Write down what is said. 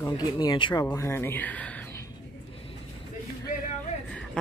Gonna get me in trouble, honey.